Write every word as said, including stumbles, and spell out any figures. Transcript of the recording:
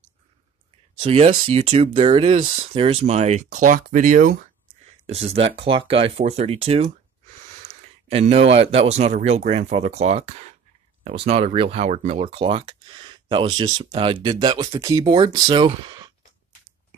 So yes, YouTube, there it is. There's my clock video. This is that Clock Guy four thirty-two. And no, I, that was not a real grandfather clock. That was not a real Howard Miller clock. That was just, I did that with the keyboard, so.